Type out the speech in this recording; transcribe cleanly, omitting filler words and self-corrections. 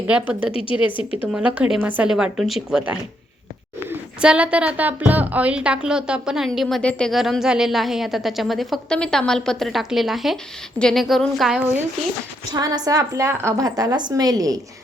वेगळ्या पद्धतीची रेसिपी तुम्हाला खडे मसाले वाटून शिकवत आहे. चला तर आता आपलं ऑइल टाकलं होतं आपण हंडीमध्ये, ते गरम झालेलं आहे. आता त्याच्यामध्ये फक्त मी तमालपत्र टाकलेलं आहे, जेणेकरून काय होईल की छान असा आपल्या भाताला स्मेल येईल.